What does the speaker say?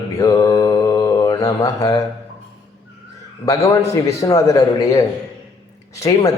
நமஹ. பகவான் ஸ்ரீ விஸ்வநாதர் அருளிய ஸ்ரீமத்.